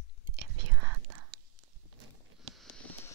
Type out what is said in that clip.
If you heard that.